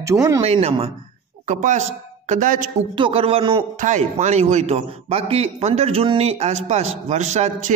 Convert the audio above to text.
જૂન મહિનામાં કપાસ કદાચ ઉગતો કરવાનો થાય પાણી હોય તો, બાકી 15 જૂનની આસપાસ વરસાદ છે.